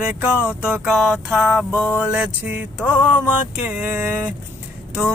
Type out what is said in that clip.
কত কথা বলেছি তোমাকে।